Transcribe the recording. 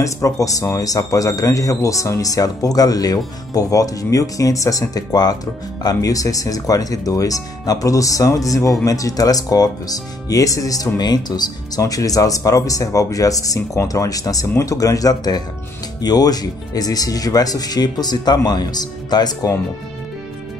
Proporções após a grande revolução iniciada por Galileu por volta de 1564 a 1642 na produção e desenvolvimento de telescópios, e esses instrumentos são utilizados para observar objetos que se encontram a uma distância muito grande da Terra. E hoje existem de diversos tipos e tamanhos, tais como.